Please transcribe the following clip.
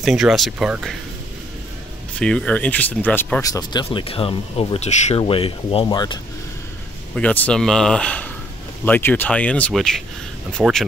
Jurassic Park. If you are interested in Jurassic Park stuff, definitely come over to Sherway Walmart. We got some Lightyear tie-ins, which unfortunately